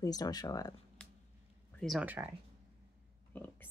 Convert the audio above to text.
Please don't show up. Please don't try. Thanks.